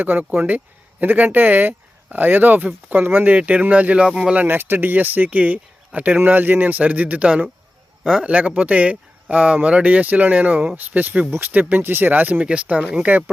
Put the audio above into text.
కనుక్కోండి. ఎందుకంటే ఏదో కొంతమంది టెర్మినాలజీ లోపం వల్ల నెక్స్ట్ డిఎస్సికి ఆ టెర్మినాలజీ నేను సరిదిద్దుతాను, లేకపోతే మరో డిఎస్సిలో నేను స్పెసిఫిక్ బుక్స్ తెప్పించేసి రాసి మీకు ఇస్తాను. ఇంకా ఎప్పుడు.